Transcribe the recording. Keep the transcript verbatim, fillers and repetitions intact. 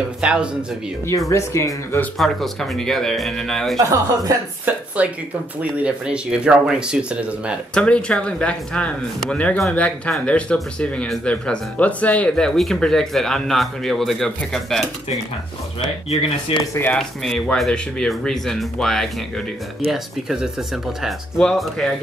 Of thousands of you. You're risking those particles coming together and annihilation. Oh, that's, that's like a completely different issue. If you're all wearing suits, then it doesn't matter. Somebody traveling back in time, when they're going back in time, they're still perceiving it as their present. Let's say that we can predict that I'm not gonna be able to go pick up that thing of tennis balls, right? You're gonna seriously ask me why there should be a reason why I can't go do that. Yes, because it's a simple task. Well, okay, I